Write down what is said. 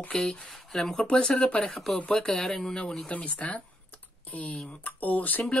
Que a lo mejor puede ser de pareja, pero puede quedar en una bonita amistad. O simplemente.